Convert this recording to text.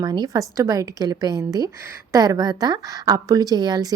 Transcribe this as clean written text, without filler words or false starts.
అని ఫస్ట్ బయటికి వెళ్ళిపోయింది. తర్వాత అప్పులు చేయాల్సి.